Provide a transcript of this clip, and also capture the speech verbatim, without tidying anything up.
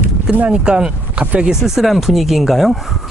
끝나니까 갑자기 쓸쓸한 분위기인가요?